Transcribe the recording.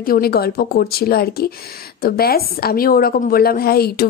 উনি গল্প করছিল আর কি। তো ব্যাস আমিও ওরকম বললাম হ্যাঁ ইউটিউব।